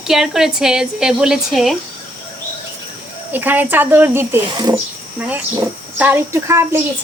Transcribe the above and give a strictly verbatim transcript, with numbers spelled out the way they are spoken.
Care করেছে যে বলেছে এখানে চাদর দিতে, মানে তার একটু খারাপ লেগেছে।